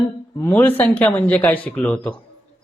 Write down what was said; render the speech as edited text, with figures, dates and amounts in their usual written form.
मूळ संख्या म्हणजे काय शिकलो होतो?